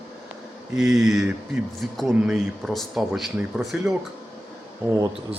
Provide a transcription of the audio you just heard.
І підвіконний проставочний профільок. От.